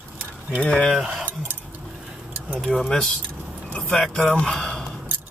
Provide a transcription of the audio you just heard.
Yeah, I do. I miss the fact that I'm